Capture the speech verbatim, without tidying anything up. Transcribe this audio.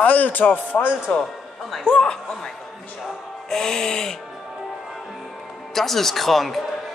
Alter Falter. Oh mein Gott, oh mein Gott, Mischa. Ey. Das ist krank.